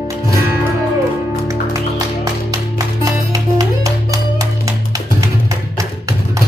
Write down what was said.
(no speech)